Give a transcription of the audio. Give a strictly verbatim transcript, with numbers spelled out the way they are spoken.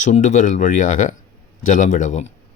சுண்டு விரல் வழியாக ஜலம் விடவும்.